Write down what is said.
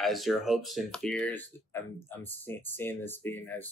As your hopes and fears, I'm seeing this being as